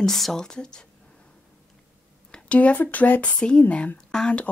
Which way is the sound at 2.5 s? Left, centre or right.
Left.